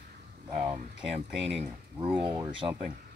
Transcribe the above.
campaigning rule or something.